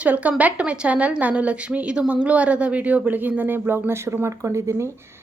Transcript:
Welcome back to my channel. ನಾನು ಲಕ್ಷ್ಮಿ. ಇದು ಮಂಗಳವಾರದ video. ಬೆಳಗ್ಗಿಂದನೇ ಬ್ಲಾಗ್ನ ಶುರು ಮಾಡ್ಕೊಂಡಿದ್ದೀನಿ.